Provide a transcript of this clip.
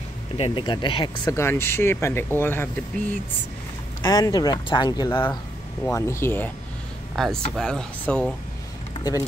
And then they got the hexagon shape, and they all have the beads, and the rectangular one here as well. So they've been